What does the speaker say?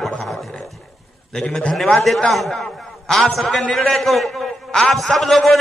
बढ़ावा दे रहे थे। लेकिन मैं धन्यवाद देता हूं आप सबके निर्णय को, आप सब लोगों।